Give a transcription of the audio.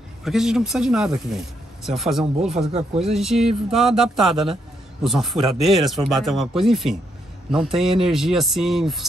Porque a gente não precisa de nada aqui dentro. Você vai fazer um bolo, fazer qualquer coisa, a gente dá uma adaptada, né? Usa uma furadeira, se for bater alguma coisa, enfim. Não tem energia assim.